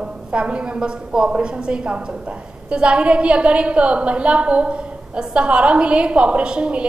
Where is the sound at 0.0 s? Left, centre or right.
Centre.